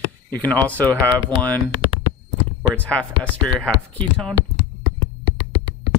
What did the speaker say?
You can also have one where it's half ester, half ketone.